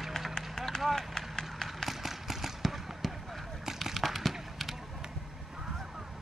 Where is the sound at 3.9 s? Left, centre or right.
Centre.